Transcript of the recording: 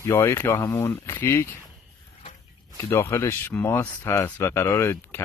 یایخ یا همون خیک که داخلش ماست هست و قرار.